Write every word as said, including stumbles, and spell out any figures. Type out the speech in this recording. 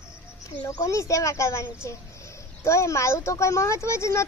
લોકોની સેવા કરવાની છે, તો એ મારું તો કોઈ મહત્વ જ નથી.